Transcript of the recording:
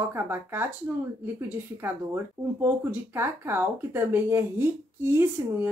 Coloca abacate no liquidificador, um pouco de cacau, que também é riquíssimo em